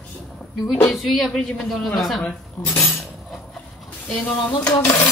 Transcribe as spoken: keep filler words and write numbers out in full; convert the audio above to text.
Du coup, j'essuie, après je mets dans le bassin. Voilà, ouais. Et normalement, toi,